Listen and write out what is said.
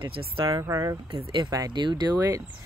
To serve her, because if I do do it,